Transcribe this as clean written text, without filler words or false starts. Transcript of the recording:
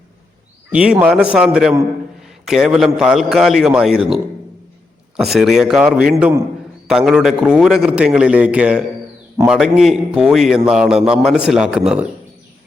ഈ മാനസാന്തരം കേവലം താൽക്കാലികമായിരുന്നു. അസീറിയക്കാർ വീണ്ടും തങ്ങളുടെ ക്രൂരകൃത്യങ്ങളിലേക്ക് മടങ്ങിപ്പോയി എന്നാണ് നാം മനസ്സിലാക്കുന്നത്.